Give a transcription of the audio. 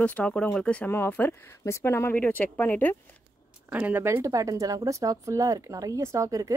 ஸ்டாக்கோட உங்களுக்கு செம்ம ஆஃபர். மிஸ் பண்ணாமல் வீடியோ செக் பண்ணிவிட்டு. அண்ட் இந்த பெல்ட் பேட்டர்ன்ஸ் எல்லாம் கூட ஸ்டாக் ஃபுல்லாக இருக்குது, நிறைய ஸ்டாக் இருக்குது.